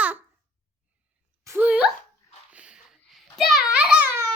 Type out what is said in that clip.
보여? 나 알아.